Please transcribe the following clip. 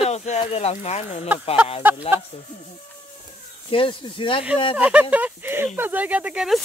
O sea, de las manos, no para del lazo. ¿Quieres suicidarte? Pues que te quieres.